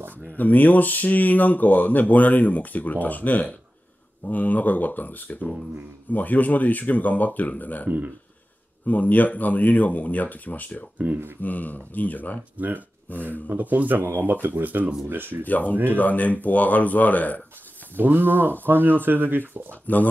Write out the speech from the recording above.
ね。三好なんかはね、ボニャリーヌも来てくれたしね。うん、仲良かったんですけど、まあ、広島で一生懸命頑張ってるんでね。もうユニフォームも似合ってきましたよ。うん、いいんじゃない？ね。うん。また、こんちゃんが頑張ってくれてるのも嬉しい。いや、本当だ、年俸上がるぞ、あれ。どんな感じの成績ですか？ 7